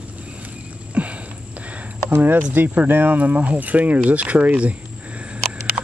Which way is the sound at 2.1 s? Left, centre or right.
Right.